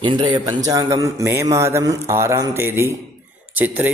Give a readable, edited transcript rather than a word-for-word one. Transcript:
இன்றைய பஞ்சாங்கம் மே மாதம் 6ஆம் தேதி, சித்திரை.